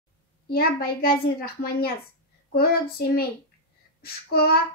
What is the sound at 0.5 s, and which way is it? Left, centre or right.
A woman's voice, left.